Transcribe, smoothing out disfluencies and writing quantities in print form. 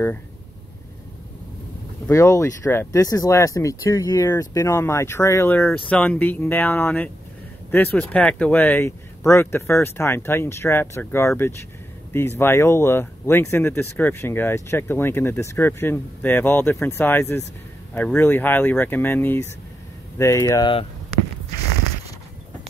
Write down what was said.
Viola strap. This has lasted me 2 years, been on my trailer, sun beating down on it. This was packed away, broke the first time. Titan straps are garbage. These Viola, links in the description, guys. Check the link in the description. They have all different sizes. I really highly recommend these. They